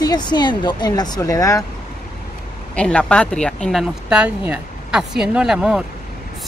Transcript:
Sigue siendo en la soledad, en la patria, en la nostalgia, haciendo el amor.